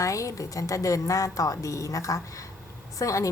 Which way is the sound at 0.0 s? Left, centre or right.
Left.